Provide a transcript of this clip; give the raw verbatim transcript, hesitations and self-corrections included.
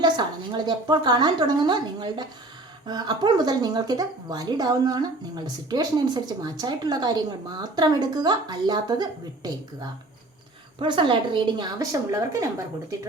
ആണ്. നിങ്ങളിത് എപ്പോൾ കാണാൻ തുടങ്ങുന്നു, നിങ്ങളുടെ അപ്പോൾ മുതൽ നിങ്ങൾക്കിത് വാലിഡ് ആവുന്നതാണ്. നിങ്ങളുടെ സിറ്റുവേഷൻ അനുസരിച്ച് മാച്ചായിട്ടുള്ള കാര്യങ്ങൾ മാത്രം എടുക്കുക, അല്ലാത്തത് വിട്ടേക്കുക. പേഴ്സണലായിട്ട് റീഡിങ് ആവശ്യമുള്ളവർക്ക് നമ്പർ കൊടുത്തിട്ടുണ്ട്.